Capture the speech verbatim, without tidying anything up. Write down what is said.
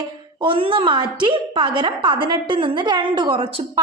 ഒന്ന് മാറ്റി പകരം പതിനെട്ടിൽ നിന്ന് രണ്ട് കുറച്ച്.